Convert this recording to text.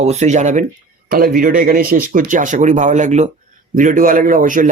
অবশ্যই জানাবেন। তাহলে ভিডিওটা এখানেই শেষ করছি। আশা করি ভালো লাগলো। ভিডিওটি ভালো লাগলে অবশ্যই।